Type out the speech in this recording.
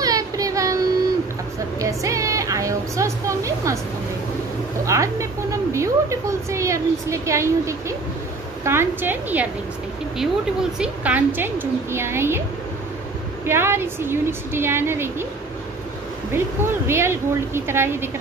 Everyone, आप सब कैसे हैं? I hope स्वस्थ होंगे, मस्त होंगे। तो आज मैं पूनम ब्यूटीफुल से इयररिंग्स लेके आई हूँ। देखिए कान चैन इयररिंग्स, देखिए ब्यूटीफुल सी कान चैन झुमकियाँ हैं ये, प्यारी सी यूनिक सी डिजाइन है। देखिए बिल्कुल रियल गोल्ड की तरह ही दिख।